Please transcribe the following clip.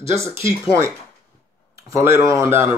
Just a key point for later on down the